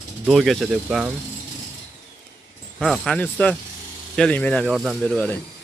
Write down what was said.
Dogacha deb qo'yamiz. Ha, qani usta? Keling, men ham yordam berib yuboray.